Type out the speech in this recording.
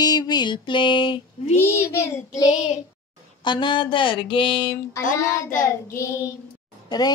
We will play. We will play another game. Another game.